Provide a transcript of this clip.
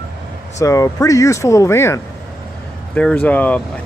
So pretty useful little van. There's a, I